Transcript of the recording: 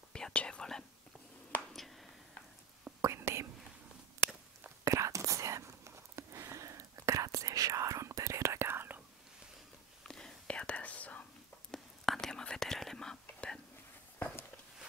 Piacevole. Quindi grazie, grazie Sharon per il regalo. E adesso andiamo a vedere le mappe.